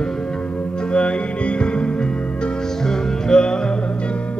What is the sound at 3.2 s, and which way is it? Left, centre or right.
Music, centre.